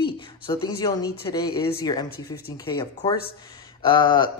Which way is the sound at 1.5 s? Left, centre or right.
Left.